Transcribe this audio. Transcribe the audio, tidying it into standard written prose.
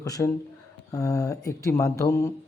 Question, একটি মাধ্যম।